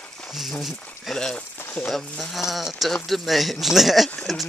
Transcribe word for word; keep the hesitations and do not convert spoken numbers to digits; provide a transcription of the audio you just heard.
From the heart of the mainland.